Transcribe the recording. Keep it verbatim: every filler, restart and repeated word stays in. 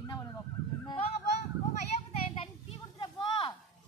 என்ன பண்ணு பாப்போம். போங்க போங்க போங்க, ஐயாவுக்கு தண்ணி டீ கொடுத்துட்ட போ.